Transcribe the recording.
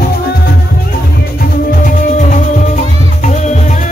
(no speech)